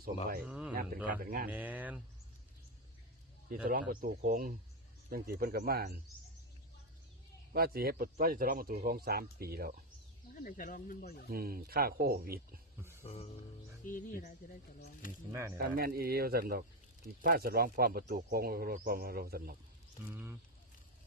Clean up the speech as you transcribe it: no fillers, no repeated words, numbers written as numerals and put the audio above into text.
สมไว้ยามเป็นการเป็นงาน แม่น ที่ฉลองประตูโค้งจังซี่เพิ่นก็มาอั่นว่าสิเฮ็ดประว่าสิฉลองประตูโค้ง3 ปีแล้ว ว่าได้ฉลองมันบ่อยู่ ค่าโควิด ปีนี้เราจะได้ฉลอง ปีสิมานี่ ถ้าแม่นอีว่าซั่นดอกที่ถ้าฉลองพร้อมประตูโค้งรถพร้อมรถซั่นดอก อืม